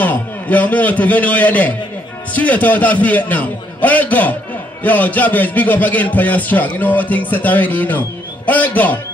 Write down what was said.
Yo, Motive, you know you're there. Straight out of Vietnam. Alright, go. Yo, Jabbers, big up again for your strong. You know how things set already, you know. Alright, go.